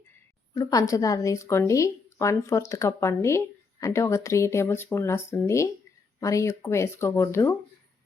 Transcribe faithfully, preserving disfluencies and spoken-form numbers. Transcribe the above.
ఇప్పుడు పంచదార తీసుకోండి, one fourth cup అండి, అంటే ఒక త్రీ టేబుల్ స్పూన్లు వస్తుంది. మరి ఎక్కువ వేసుకోకూడదు.